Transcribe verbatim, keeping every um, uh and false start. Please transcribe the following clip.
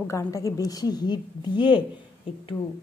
গানটাকে বেশি হিট দিয়ে একটু।